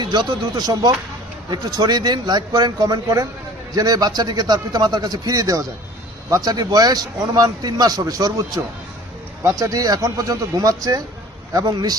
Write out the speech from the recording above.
যত দ্রুত সম্ভব একটু ছড়িয়ে দিন, লাইক করেন, কমেন্ট করেন, যেন এই বাচ্চাটিকে তার পিতামাতার কাছে ফিরিয়ে দেওয়া যায়। বাচ্চাটির বয়স অনুমান 3 মাস হবে সর্বোচ্চ। বাচ্চাটি এখন পর্যন্ত ঘুমাচ্ছে এবং।